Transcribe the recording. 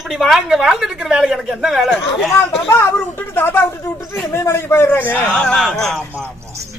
இப்படி வாழ்ந்துட்டு இருக்கிற வேலை எனக்கு என்ன வேலை? அதனால தாத்தா அவரு விட்டுட்டு தாத்தா விட்டுட்டு விட்டுட்டு இமயமலைக்கு போயிடுறாரு. ஆமா ஆமா ஆமா.